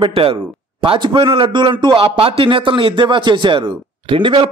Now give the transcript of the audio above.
పెట్టారు. పాచిపోయిన లడ్డూలంటూ ఆ పార్టీ నేతలను ఎద్దేవా చేశారు. 2000.